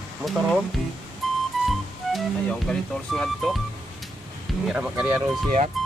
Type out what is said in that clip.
Motor, oh. Ayaw, kari tools ngadto. Ngira makari aron siya.